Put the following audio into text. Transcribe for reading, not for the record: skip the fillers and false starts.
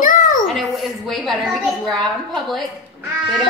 And it is way better because we're out in public. They don't.